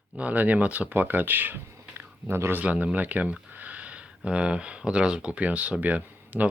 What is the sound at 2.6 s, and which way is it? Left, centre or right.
Speech, right.